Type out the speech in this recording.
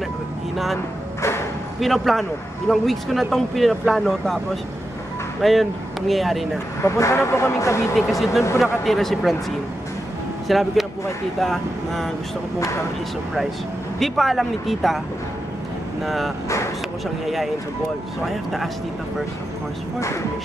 Pinaplano. Ilang weeks ko na tong pinaplano, tapos ngayon, mangyayari na. Papunta na po kaming Cavite kasi doon po nakatira si Francine. Sinabi ko na po kay tita na gusto ko po siyang i-surprise. Di pa alam ni tita na gusto ko siyang yayain sa ball. So I have to ask tita first, of course, for permission.